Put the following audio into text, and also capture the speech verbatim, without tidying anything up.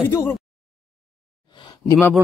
Dimapur.